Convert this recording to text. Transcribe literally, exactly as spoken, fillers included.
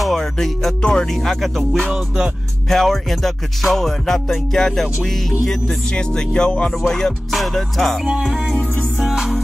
Authority, authority. I got the will, the power, and the control, and I thank God that we get the chance to go on the way up to the top.